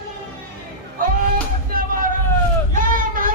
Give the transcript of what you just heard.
या.